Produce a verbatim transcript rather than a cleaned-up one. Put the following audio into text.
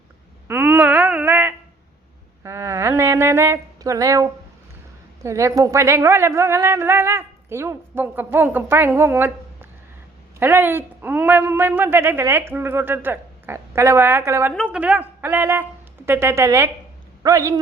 มาแหละ อ่าแน่แน่แน่ชวนเร็ว แต่เล็กบุกไปแดงร้อยแล้วเรื่องอะไรแล้วแล้วแกอยู่บงกระโปงกระแป้งวง อะไรไม่ไม่ไม่ไปแดงแต่เล็ก ก็เลยว่าก็เลยว่านุกกันเรื่องอะไรอะไรแต่แต่แต่เล็กร้อยยิง.